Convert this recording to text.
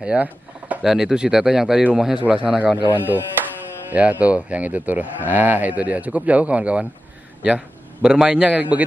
Ya. Dan itu si teteh yang tadi rumahnya sebelah sana kawan-kawan tuh. Ya tuh, yang itu tuh. Nah, itu dia. Cukup jauh kawan-kawan. Ya, bermainnya kayak begitu.